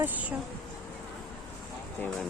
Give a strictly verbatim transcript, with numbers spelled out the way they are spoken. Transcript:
Що? Дивимося.